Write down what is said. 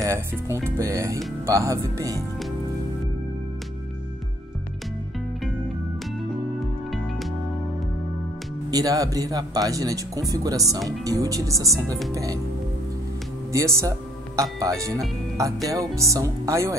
pf.br/vpn. Irá abrir a página de configuração e utilização da VPN. Desça a página até a opção iOS.